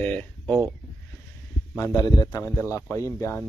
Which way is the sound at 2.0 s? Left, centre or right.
Centre.